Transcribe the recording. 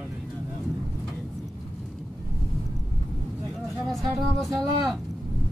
शाबाश, काटना बस।